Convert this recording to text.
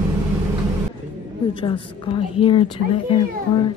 We just got here to the airport.